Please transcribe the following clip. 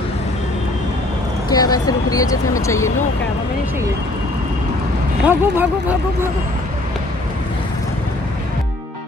Cab ऐसे रुक रही है जैसे हमें चाहिए। नो, कैब हमें नहीं चाहिए। भागो भागो भागो भागो।